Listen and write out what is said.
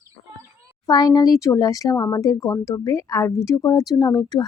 Finally চলে আসলাম আমাদের গন্তব্যে। আর ভিডিও করার জন্য আমি একটু